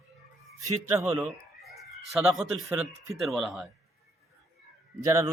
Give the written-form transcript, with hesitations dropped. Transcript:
ফিতরা হলো সাদাকাতুল ফিতর বলা হয়। যারা।